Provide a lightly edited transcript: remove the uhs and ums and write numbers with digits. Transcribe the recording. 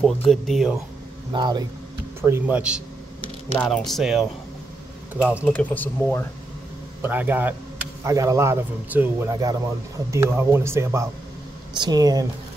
For a good deal. Now they pretty much not on sale because I was looking for some more, but I got a lot of them too when I got them on a deal. I want to say about 10.